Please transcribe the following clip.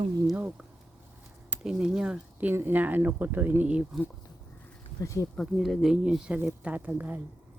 Hinog. Tingnan nyo, inaano ko to, iniiwan ko to. Kasi pag nilagay nyo sa ref, tatagal.